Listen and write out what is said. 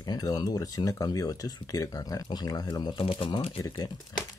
இதை வந்து ஒரு சின்ன கம்பியை வச்சு சுற்றி இருக்காங்க. ஓகேங்களா? இதில் மொத்தமாக இருக்குது.